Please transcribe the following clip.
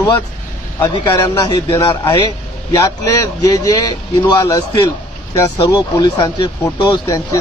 सर्वच अधिकाऱ्यांना हे देणार आहे. यातले जे जे इन्व्हॉल्व असतील त्या सर्व पोलिसांचे फोटोज, त्यांचे.